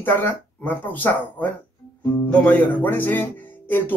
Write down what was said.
Guitarra más pausado. A ver, do mayor. Acuérdense bien, el